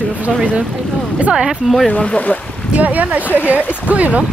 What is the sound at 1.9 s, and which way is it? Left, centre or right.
Speech, left.